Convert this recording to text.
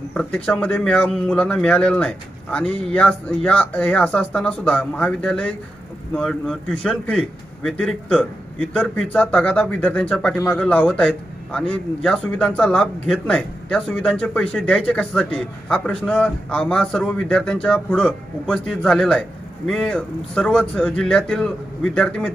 प्रत्यक्षामध्ये मुलांना मिळालेला नाही. आणि या या हे असं असताना सुद्धा महाविद्यालय ट्युशन फी व्यतिरिक्त इतर फीचा तगादा विद्यार्थ्यांच्या पाठीमागं लावत आहेत आणि ज्या सुविधांचा लाभ घेत नाही त्या सुविधांचे पैसे द्यायचे कशासाठी, हा प्रश्न आम्हा सर्व विद्यार्थ्यांच्या पुढं उपस्थित झालेला आहे. मी सर्वच जिल्ह्यातील विद्यार्थी.